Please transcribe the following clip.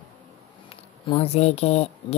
Muziki.